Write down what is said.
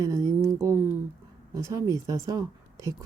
인공 섬이 있어서.